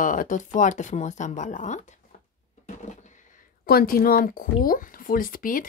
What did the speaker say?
Tot foarte frumos ambalat. Continuăm cu Full Speed.